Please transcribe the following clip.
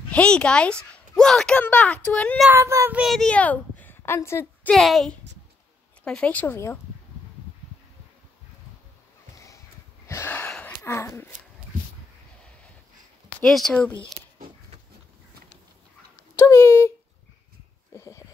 Hey guys, welcome back to another video. And today, my face reveal. And here's Toby. Toby!